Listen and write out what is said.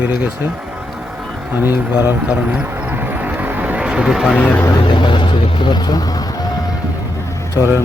বেড়ে গেছে। পানি বাড়ার কারণে শুধু পানি আর পানি দেখা যাচ্ছে, দেখতে পাচ্ছ চরের।